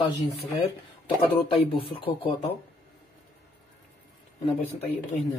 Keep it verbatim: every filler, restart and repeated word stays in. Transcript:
طاجين صغير تقدروا طيبوه في الكوكوطه، أنا بغيت نطيب غير هنا.